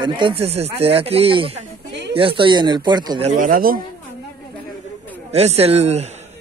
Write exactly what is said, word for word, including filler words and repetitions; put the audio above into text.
Entonces, este, aquí ya estoy en el puerto de Alvarado. Es el